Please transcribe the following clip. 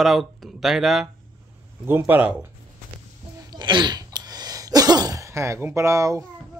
পাড়াও তাহিরা, ঘুম পাড়াও। হ্যাঁ, ঘুম পাড়াও।